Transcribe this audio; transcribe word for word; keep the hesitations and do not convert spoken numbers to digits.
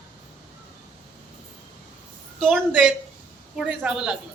तोंड देत पुढे जावं लागलं.